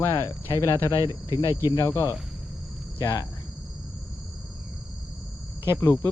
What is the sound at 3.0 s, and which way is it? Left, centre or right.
Cricket, left.